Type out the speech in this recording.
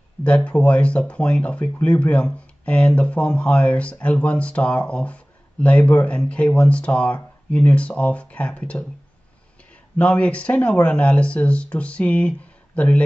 That provides the point of equilibrium, and the firm hires L1 star of labor and K1 star units of capital. Now we extend our analysis to see the